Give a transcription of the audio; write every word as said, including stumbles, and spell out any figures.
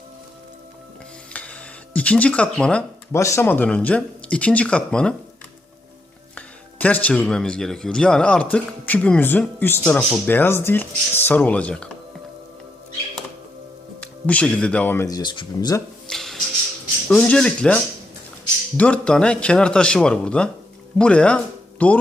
İkinci katmana başlamadan önce ikinci katmanı ters çevirmemiz gerekiyor. Yani artık küpümüzün üst tarafı beyaz değil, sarı olacak. Bu şekilde devam edeceğiz küpümüze. Öncelikle dört tane kenar taşı var burada. Buraya doğru